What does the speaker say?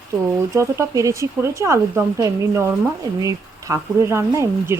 তো যতটা পেরেছি করেছি। আলুর দমটা এমনি নর্মাল, এমনি ঠাকুরের রান্না এমনি।